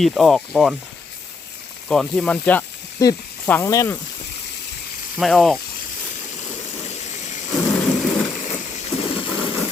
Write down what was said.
ดออกก่อน ก่อนที่มันจะติดฝังแน่น ไม่ออก